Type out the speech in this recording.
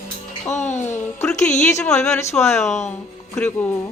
그렇게 이해해주면 얼마나 좋아요. 그리고.